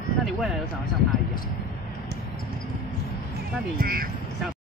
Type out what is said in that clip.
那你未来有想要像他一样吗？那你想？